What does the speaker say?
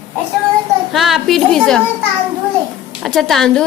याच्यामध्ये हा, पीठ भिजव. याच्यामध्ये तांदूळ आहे. अच्छा, तांदूळ.